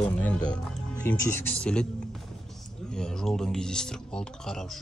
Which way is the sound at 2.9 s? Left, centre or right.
Centre.